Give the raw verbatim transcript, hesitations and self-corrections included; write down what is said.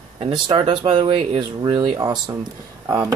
And this Stardust, by the way, is really awesome. Um,